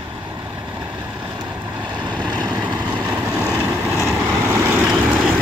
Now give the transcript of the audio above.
(no speech)